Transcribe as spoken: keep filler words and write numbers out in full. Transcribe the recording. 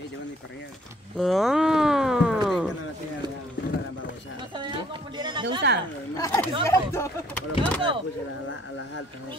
Oh. ¿Te gusta? A las altas.